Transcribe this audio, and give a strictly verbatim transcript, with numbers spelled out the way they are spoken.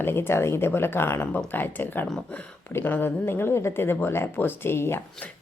അല്ലെങ്കിൽ ചത ഇതേപോലെ കാണുമ്പം, കാഴ്ച കാണുമ്പം പൊട്ടിക്കണമെന്ന് തോന്നി. നിങ്ങൾ എടുത്ത് ഇതേപോലെ പോസ്റ്റ് ചെയ്യുക.